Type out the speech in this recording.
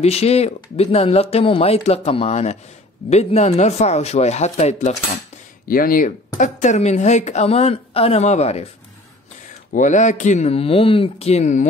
بشيء بدنا نلقمه ما يتلقم معنا، بدنا نرفعه شوي حتى يتلقم. يعني أكتر من هيك أمان أنا ما بعرف، ولكن ممكن.